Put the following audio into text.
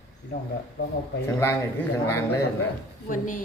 พี่น้องก็ลองเอาไป ข้างล่างนี่คือข้างล่างเลยนะ วันนี้